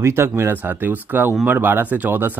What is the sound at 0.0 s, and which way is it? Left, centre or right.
Speech, right.